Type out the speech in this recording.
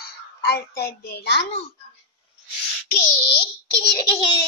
Hasta el verano. ¿Qué? ¿Qué tiene que ser?